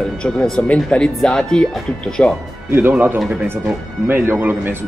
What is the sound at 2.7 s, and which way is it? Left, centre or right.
Speech, right.